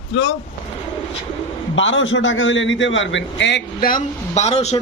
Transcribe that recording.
মাত্র 1200 টাকা হলে নিতে পারবেন, একদম 1200।